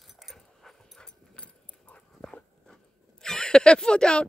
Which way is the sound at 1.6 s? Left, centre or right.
Left.